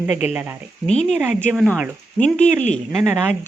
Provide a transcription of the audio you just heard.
ಗೆಲ್ಲಲಾರೆ. ನೀನೇ ರಾಜ್ಯವನ್ನು ಆಳು, ನಿನಗೆ ಇರಲಿ ನನ್ನ ರಾಜ್ಯ.